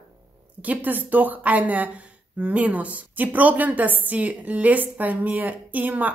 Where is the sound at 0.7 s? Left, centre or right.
Right.